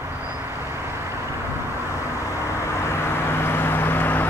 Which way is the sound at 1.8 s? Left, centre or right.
Left.